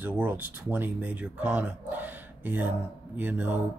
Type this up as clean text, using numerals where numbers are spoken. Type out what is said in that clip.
The world's 20 major arcana. And, you know,